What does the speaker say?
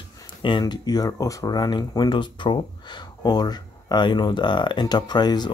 and you are also running Windows Pro or the Enterprise.